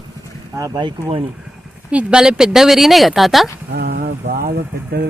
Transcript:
ఆ బైక్ పోని. ఇది భలే పెద్దగా పెరిగినాయి కదా తాత. బాగా పెద్దగా.